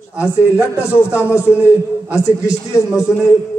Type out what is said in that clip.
اسہ لٹ اس اوفتا مسنے، اسہ کشتی اس مسنے۔